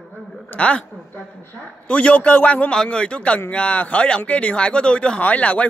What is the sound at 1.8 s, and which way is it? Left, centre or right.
A man's voice, centre.